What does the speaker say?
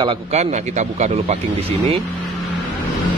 Lakukan, nah kita buka dulu packing di sini.